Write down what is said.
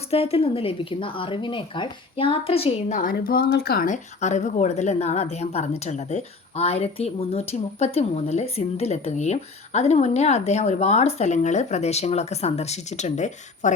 പുസ്തകത്തിൽ നിന്ന് ലഭിക്കുന്ന അറിവിനേക്കാൾ യാത്ര ചെയ്യുന്ന അനുഭവങ്ങൾക്കാണ് അറിവ് കൂടുതൽ എന്നാണ് അദ്ദേഹം പറഞ്ഞിട്ടുള്ളത്. 1333 സിന്ധിലെത്തുകയും അതിനു മുന്നേ അദ്ദേഹം ഒരുപാട് സ്ഥലങ്ങൾ, പ്രദേശങ്ങളൊക്കെ സന്ദർശിച്ചിട്ടുണ്ട്. ഫോർ